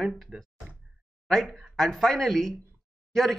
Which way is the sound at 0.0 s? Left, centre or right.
Centre.